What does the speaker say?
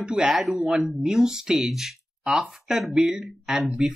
To add one new stage after build and before.